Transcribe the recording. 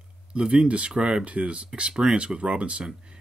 Levine described his experience with Robinson.